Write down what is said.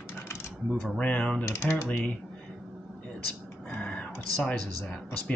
Move around, and apparently it's, what size is that? Must be